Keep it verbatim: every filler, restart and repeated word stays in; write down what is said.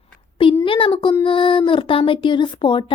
പിന്നെ നമുക്കൊന്ന് നിർത്താൻ പറ്റിയൊരു സ്പോട്ട്.